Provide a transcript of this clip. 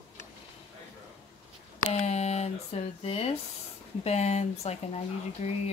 And so this bends like a 90 degree.